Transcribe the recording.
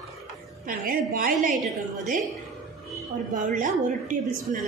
பாருங்கள், பாயில் ஆகிட்டு இருக்கும்போது ஒரு பவுலில் 1 டேபிள் ஸ்பூன்.